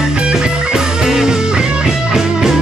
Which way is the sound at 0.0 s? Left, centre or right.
Centre.